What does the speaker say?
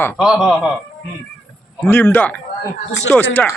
হ্যাঁ হ্যাঁ হ্যাঁ। নিমডা টোস্টা।